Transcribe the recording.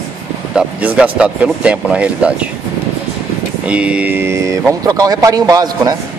Tá desgastado pelo tempo, na realidade. E vamos trocar o reparinho básico, né?